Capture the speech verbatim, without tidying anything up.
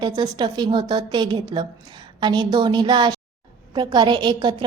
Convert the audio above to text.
त्याचं स्टफिंग होतं ते घेतलं आणि दोन्हीला अशा प्रकारे एकत्र.